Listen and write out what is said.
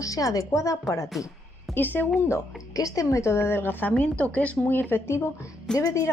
Sea adecuada para ti. Y segundo, que este método de adelgazamiento, que es muy efectivo, debe de ir